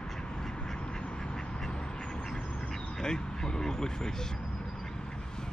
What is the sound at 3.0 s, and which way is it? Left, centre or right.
Speech, left.